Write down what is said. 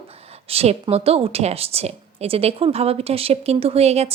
Shape মতো উঠে আসছে। এই যে দেখুন, ভাপা পিঠার শেপ কিন্তু হয়ে গেছে।